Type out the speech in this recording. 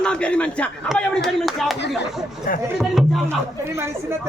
தான் பெரிய மனுஷன். அவன் எப்படி பெரிய மனுஷன் ஆக முடியும்? எப்படி பெரிய மனுஷன் ஆகலாம்? பெரிய மனுஷன்.